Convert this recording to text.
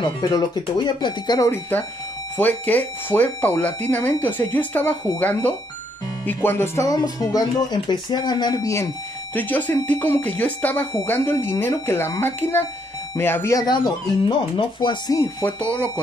Pero lo que te voy a platicar ahorita fue que fue paulatinamente. O sea, yo estaba jugando y cuando estábamos jugando empecé a ganar bien. Entonces yo sentí como que yo estaba jugando el dinero que la máquina me había dado. Y no, no fue así, fue todo lo contrario.